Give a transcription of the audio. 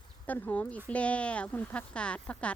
ต้นหอมอีกแล้ว พุ้นผักกาด ผักกาด